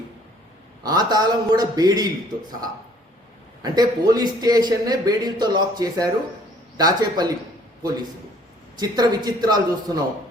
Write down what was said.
ఆ తాళం కూడా బేడీలతో సహా, అంటే పోలీస్ స్టేషన్నే బేడీలతో లాక్ చేశారు దాచేపల్లి పోలీసులు. చిత్ర విచిత్రాలు చూస్తున్నాం.